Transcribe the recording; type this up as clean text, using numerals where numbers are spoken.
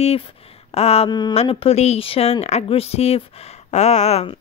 Manipulation, aggressive.